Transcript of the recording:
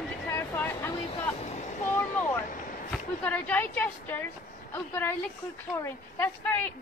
Clarifier, and we've got four more. We've got our digesters and we've got our liquid chlorine. That's very